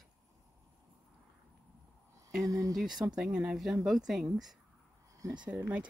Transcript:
And then do something, and I've done both things. And it said it might